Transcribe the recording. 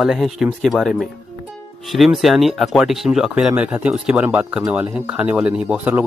वाले हैं श्रिम्प्स के बारे में। श्रिम्प्स यानी एक्वाटिक श्रिम्प जो अक्वेरियम में रखाते हैं उसके बारे में बात करने वाले हैं, खाने वाले नहीं। बहुत सारे लोग।